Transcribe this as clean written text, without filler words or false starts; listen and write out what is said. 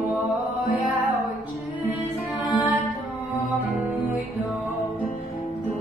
Moja ojczyzna to mój dom.